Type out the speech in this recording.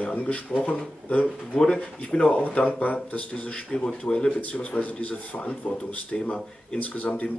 Angesprochen wurde. Ich bin aber auch dankbar, dass dieses spirituelle bzw. dieses Verantwortungsthema insgesamt im